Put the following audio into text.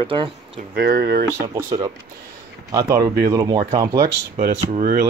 Right there, it's a very, very simple setup. I thought it would be a little more complex, but it's really